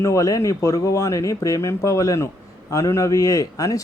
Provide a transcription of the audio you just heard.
వలె నీ పొరుగువానిని ప్రేమింపవలెను అనునవియే అని.